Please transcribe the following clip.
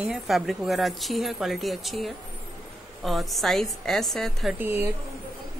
है, फैब्रिक वगैरह अच्छी है, क्वालिटी अच्छी है और साइज एस है, 38।